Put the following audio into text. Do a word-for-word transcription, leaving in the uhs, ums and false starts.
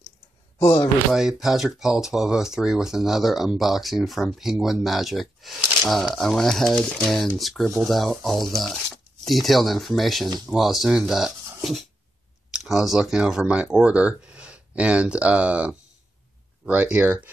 Hello everybody, Patrick Paul twelve oh three with another unboxing from Penguin Magic. Uh, I went ahead and scribbled out all the detailed information. While I was doing that, I was looking over my order, and uh, right here,